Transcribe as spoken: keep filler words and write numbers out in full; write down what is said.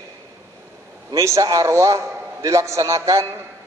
Misa arwah dilaksanakan.